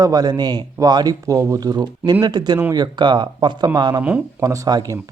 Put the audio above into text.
వలనే వాడిపోవుదురు. నిన్నటి దినం యొక్క వర్తమానము కొనసాగింపు.